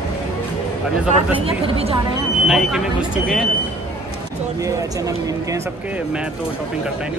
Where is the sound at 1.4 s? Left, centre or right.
Centre.